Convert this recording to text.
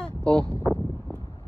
Oh.